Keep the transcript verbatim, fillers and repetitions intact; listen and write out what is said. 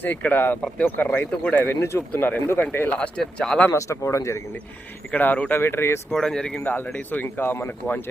ఇక్కడ ప్రతి ఒక్క రైతు కూడా వెన్ను చూపుతున్నారు. ఎందుకంటే లాస్ట్ ఇయర్ చాలా నష్టపోవడం జరిగింది. ఇక్కడ రూటావేటర్ వేసుకోవడం జరిగింది ఆల్రెడీ. సో ఇంకా మనకు.